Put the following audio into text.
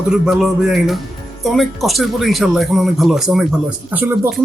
কতটুকু ভালো হবে জানি না। তো অনেক কষ্টের পরে ইনশাল্লাহ এখন অনেক ভালো আছে, অনেক ভালো আছে। আসলে প্রথম।